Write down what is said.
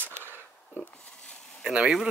And I'm able to